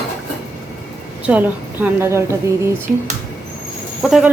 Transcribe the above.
চলো ঠান্ডা জলটা দিয়ে দিয়েছি। কোথায় গেল?